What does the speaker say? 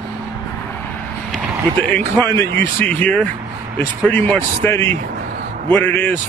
But the incline that you see here is pretty much steady what it is.